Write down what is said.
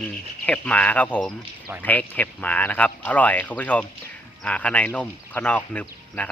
เห็บหมาครับผม อร่อยมาก เค้กเห็บหมานะครับ อร่อยคุณผู้ชม ข้างในนุ่มข้างนอกหนึบนะ